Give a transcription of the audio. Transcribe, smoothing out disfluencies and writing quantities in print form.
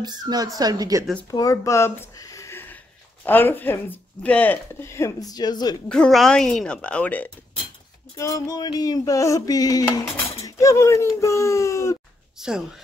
Now it's time to get this poor Bubs out of his bed. Him's just crying about it. Good morning, Bubby. Good morning, Bub. So,